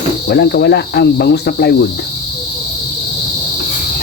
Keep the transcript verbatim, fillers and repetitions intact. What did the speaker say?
Walang kawala ang bangus na plywood.